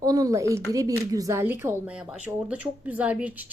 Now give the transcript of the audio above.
Onunla ilgili bir güzellik olmaya başlıyor. Orada çok güzel bir çiçek.